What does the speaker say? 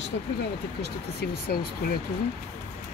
Защо продавате къщата си в село Столетово?